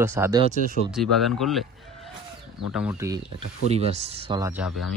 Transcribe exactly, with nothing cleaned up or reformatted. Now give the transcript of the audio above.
ছাদে হচ্ছে সবজি বাগান করলে মোটামুটি একটা পরিবার চলা যাবে। আমি।